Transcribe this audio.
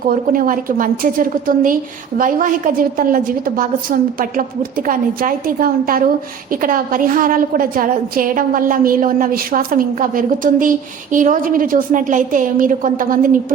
కోరుకునే వారికి మంచి జరుగుతుంది. వైవాహిక జీవితంలో జీవిత భాగస్వామి పట్ల పూర్తిగా నిజాయితీగా ఉంటారు. ఇక్కడ పరిహారాలు కూడా చేయడం వల్ల మీలో ఉన్న విశ్వాసం ఇంకా పెరుగుతుంది. ఈ రోజు మీరు చూసినట్లయితే మీరు కొంతమంది నిప్పుల